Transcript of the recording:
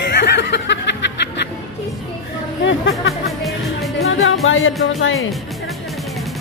Cheesecake Oreo. Masarap talaga yan in order. Wala na, bayad pa masay. Masarap talaga yan.